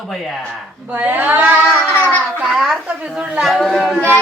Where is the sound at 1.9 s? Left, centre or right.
Left.